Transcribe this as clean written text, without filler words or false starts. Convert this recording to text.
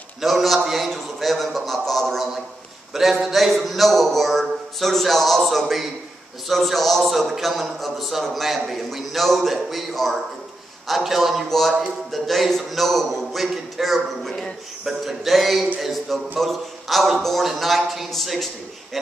No, not the angels of heaven, but my Father only. But as the days of Noah were, so shall also the coming of the Son of Man be. And we know that we are, I'm telling you what, the days of Noah were wicked, terrible wicked. Yes. But today is the most, I was born in 1960, and